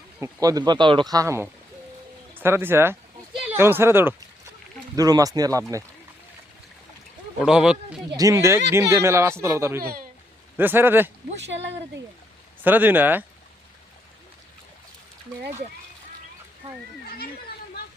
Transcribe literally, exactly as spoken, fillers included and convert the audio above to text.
কয়দিন পর তাও ওটা খা খামো। ছেড়ে দিছে কেমন? ছেড়ে দে, ওটা দুটো মাছ নিয়ে লাভ নেই। ওটা হবে ডিম দেখ, ডিম দিয়ে মেলা মাছ তোলা, তারপরে দে, ছেড়ে দে। ছেড়ে দিবি না?